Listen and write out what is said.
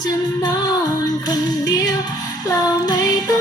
จะนอนคนเดียวเราไม่ต้อง